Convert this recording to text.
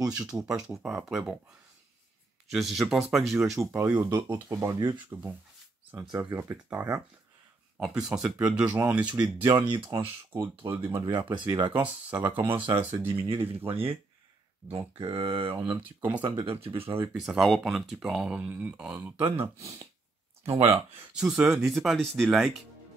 Si je trouve pas, je trouve pas. Après, bon, je pense pas que j'irai sur Paris ou d'autres banlieues, puisque bon, ça ne servira peut-être à rien. En plus, en cette période de juin, on est sur les dernières tranches contre des mois de après, c'est les vacances. Ça va commencer à se diminuer, les vide-greniers. Donc, on commence à mettre un petit peu chaud et puis ça va reprendre un petit peu en automne. Donc voilà. Sur ce, n'hésitez pas à laisser des likes.